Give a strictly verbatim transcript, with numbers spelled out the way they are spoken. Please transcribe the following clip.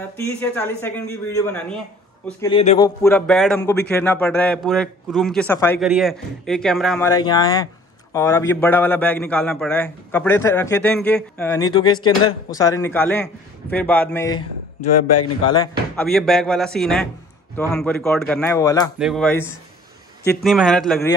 तीस या चालीस सेकंड की वीडियो बनानी है, उसके लिए देखो पूरा बेड हमको बिखेरना पड़ रहा है, पूरे रूम की सफाई करी है। एक कैमरा हमारा यहाँ है और अब ये बड़ा वाला बैग निकालना पड़ा है। कपड़े थे, रखे थे इनके नीतू के इसके अंदर, वो सारे निकाले, फिर बाद में ये जो है बैग निकाला है। अब ये बैग वाला सीन है तो हमको रिकॉर्ड करना है वो वाला। देखो गाइस कितनी मेहनत लग रही है।